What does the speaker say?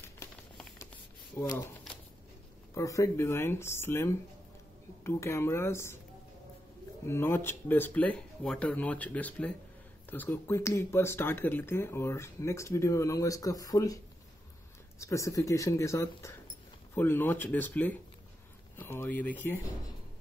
वाह, perfect design, slim, 2 cameras, notch display, water notch display. तो इसको क्विकली एक बार स्टार्ट कर लेते हैं और नेक्स्ट वीडियो में बनाऊंगा इसका फुल स्पेसिफिकेशन के साथ, full notch display. और ये देखिए।